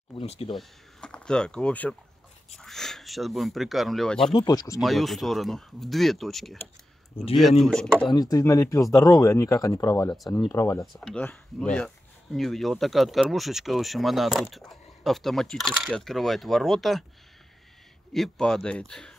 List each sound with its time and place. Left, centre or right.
0.1 s speech: left
0.6 s speech: centre
4.3 s speech: centre
4.7 s speech: centre
8.0 s speech: centre
10.1 s speech: centre
10.5 s speech: centre
18.1 s speech: centre